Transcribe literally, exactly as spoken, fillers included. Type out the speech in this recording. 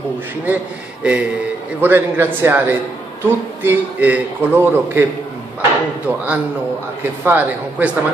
Bucine, eh, e vorrei ringraziare tutti eh, coloro che appunto hanno a che fare con questa manifestazione.